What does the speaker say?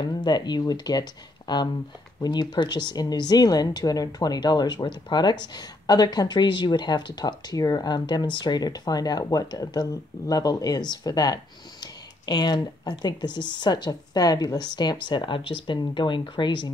That you would get when you purchase in New Zealand $220 worth of products. Other countries, you would have to talk to your demonstrator to find out what the level is for that. And I think this is such a fabulous stamp set. I've just been going crazy.